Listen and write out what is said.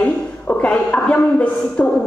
Ok? Abbiamo investito un